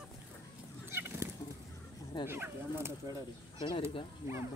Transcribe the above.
పేడారికా.